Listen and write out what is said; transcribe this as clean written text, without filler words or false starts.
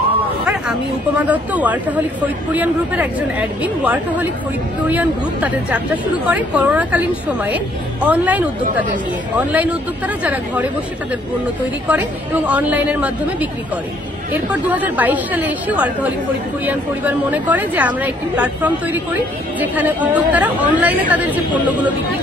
আর আমি উপমা দত্ত, ওয়ার্কাহলিক ফরিদপুরিয়ান গ্রুপের একজন অ্যাডমিন। ওয়ার্কাহলিক ফরিদপুরিয়ান গ্রুপ তাদের যাত্রা শুরু করে করোনাকালীন সময়ে অনলাইন উদ্যোক্তাদের নিয়ে। অনলাইন উদ্যোক্তারা যারা ঘরে বসে তাদের পণ্য তৈরি করে এবং অনলাইনের মাধ্যমে বিক্রি করে। এরপর 2022 সালে এসে ওয়ার্কাহলিক ফরিদপুরিয়ান পরিবার মনে করে যে আমরা একটি প্ল্যাটফর্ম তৈরি করি যেখানে উদ্যোক্তারা অনলাইনে তাদের যে পণ্যগুলো বিক্রি